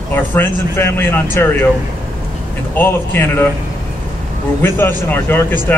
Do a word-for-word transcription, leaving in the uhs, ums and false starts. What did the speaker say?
Our friends and family in Ontario and all of Canada were with us in our darkest hour.